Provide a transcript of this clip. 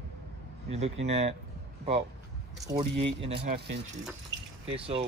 You're looking at about 48.5 inches. Okay, so